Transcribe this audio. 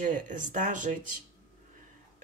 Zdarzyć.